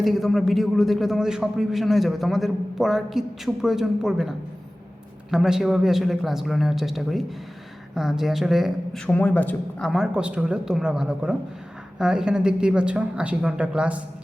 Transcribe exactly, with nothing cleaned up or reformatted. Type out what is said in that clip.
থেকে তোমরা ভিডিওগুলো দেখলে তোমাদের সব রিভিশন হয়ে যাবে, তোমাদের পড়ার কিচ্ছু প্রয়োজন পড়বে না। আমরা সেভাবে আসলে ক্লাসগুলো নেওয়ার চেষ্টা করি যে আসলে সময় বাঁচুক, আমার কষ্ট হলেও তোমরা ভালো করো। এখানে দেখতেই পাচ্ছ আশি ঘন্টা ক্লাস।